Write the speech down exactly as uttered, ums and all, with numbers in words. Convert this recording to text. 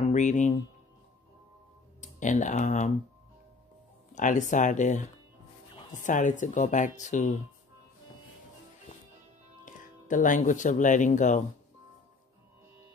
Reading, and um, I decided decided to go back to the language of letting go.